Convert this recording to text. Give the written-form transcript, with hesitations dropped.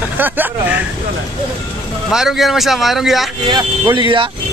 माइरं गैया नामा सार? माइरं गैया, गलि गैया।